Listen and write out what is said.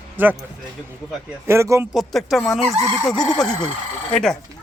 যাক, এরকম প্রত্যেকটা মানুষ যদি কই গুগু পাখি কই এটা।